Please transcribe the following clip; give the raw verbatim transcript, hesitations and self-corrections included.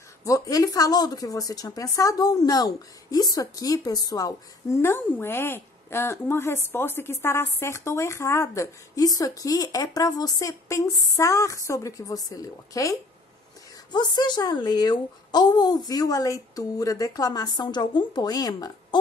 Ele falou do que você tinha pensado ou não? Isso aqui, pessoal, não é uma resposta que estará certa ou errada. Isso aqui é para você pensar sobre o que você leu, ok? Você já leu ou ouviu a leitura, declamação de algum poema?